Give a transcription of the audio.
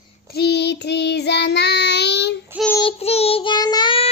3 3s are 9. 3 3s are 9.